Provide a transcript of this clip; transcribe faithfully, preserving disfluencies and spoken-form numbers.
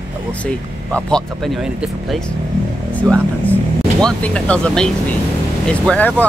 But we'll see. But I parked up anyway in a different place. See what happens. One thing that does amaze me is wherever